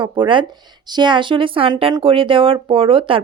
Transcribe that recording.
অপরাধ। সে আসলে স্নান করে দেওয়ার পরও তার।